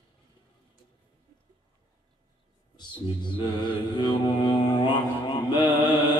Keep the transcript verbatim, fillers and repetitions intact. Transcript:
بسم الله الرحمن.